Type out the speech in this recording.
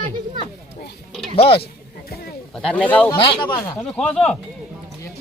બસ. વધારે નહીં ખાવું. તમે ખો છો.